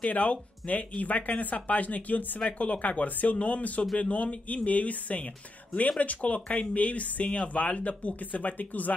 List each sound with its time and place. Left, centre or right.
0.0 s speech: left